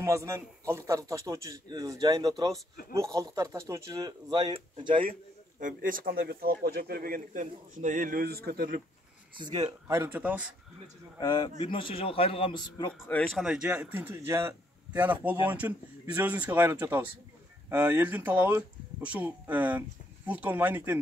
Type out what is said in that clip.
Фирмасынын калдыктарды таштоочу жайында турабыз. Бул калдыктарды таштоочу жайы эч кандай бир талапка жооп бербегендиктен, ушундай эл өзүбүз көтөрүлүп, сизге кайрылып жатабыз. Бир нече жолу кайрылганбыз, бирок эч кандай тыянак болбогон үчүн биз өзүңүзгө кайрылып жатабыз. Элдин талабы ушул Фулткон Майнингден.